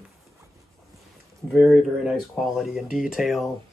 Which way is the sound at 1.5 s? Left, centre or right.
Centre.